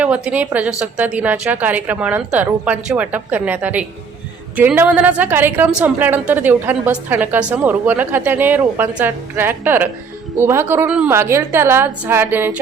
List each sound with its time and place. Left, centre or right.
0.0 s a woman's voice: centre